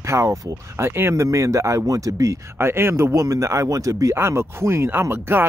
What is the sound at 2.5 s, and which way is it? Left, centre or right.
Speech, right.